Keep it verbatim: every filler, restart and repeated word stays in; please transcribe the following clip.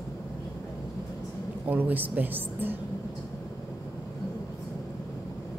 Always best.